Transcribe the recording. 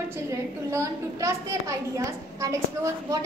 Children to learn to trust their ideas and explore what.